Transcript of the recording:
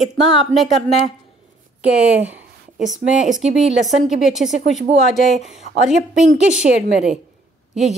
इतना आपने करना है कि इसमें इसकी भी लहसुन की भी अच्छी सी खुशबू आ जाए और ये पिंकिश शेड में रहे, ये।